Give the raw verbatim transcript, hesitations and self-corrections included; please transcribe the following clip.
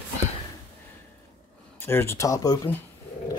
There's the top open.